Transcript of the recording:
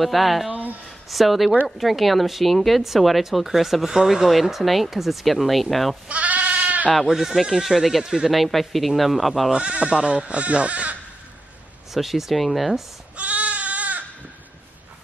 With that. So they weren't drinking on the machine good, so what I told Carissa before we go in tonight, because it's getting late now, we're just making sure they get through the night by feeding them a bottle of milk. So she's doing this.